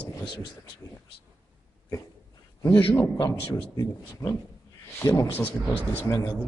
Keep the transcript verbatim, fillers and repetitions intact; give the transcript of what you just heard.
Siųst jiems pinigus. Kaip? Nu, nežinau, kam siųst pinigus, suprantat? Jie mums sąskaitos teisme nedavė.